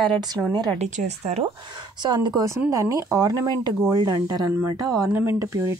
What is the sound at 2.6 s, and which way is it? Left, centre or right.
Speech, right.